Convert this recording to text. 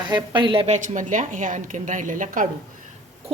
ह्या पहिल्या बॅचमधल्या ह्या आणखीन राहिलेल्या काढू.